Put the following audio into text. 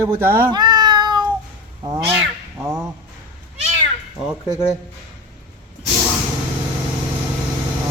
해보자. 어, 어, 어, 그래, 그래.